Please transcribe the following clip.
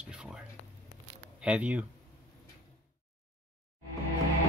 Before. Have you?